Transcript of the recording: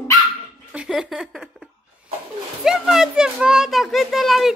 Ce face fata? Cântă la.